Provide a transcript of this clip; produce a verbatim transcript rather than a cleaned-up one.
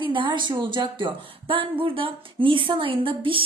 Her şey olacak diyor. Ben burada Nisan ayında bir